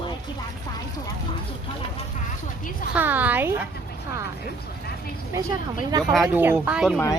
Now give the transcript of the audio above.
ขาย ขาย ไม่ใช่ของไม่ เดี๋ยวพาดู ต้นไม้